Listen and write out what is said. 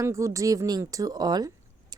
Good evening to all.